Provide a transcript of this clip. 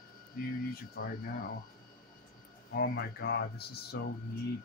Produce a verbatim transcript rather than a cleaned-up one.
Dude, you should buy it now. Oh my god, this is so neat.